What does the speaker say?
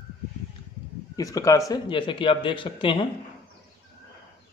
इस प्रकार से, जैसे कि आप देख सकते हैं।